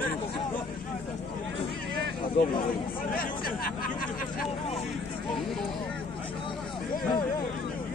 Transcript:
A dobro, dobro.